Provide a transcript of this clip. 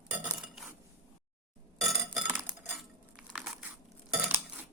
(no speech)